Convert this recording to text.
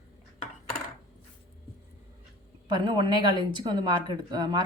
பாருங்கள், 1.25 இன்ச்சுக்கு வந்து மார்க்.